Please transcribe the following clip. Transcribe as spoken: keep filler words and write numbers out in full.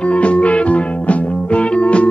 (no speech)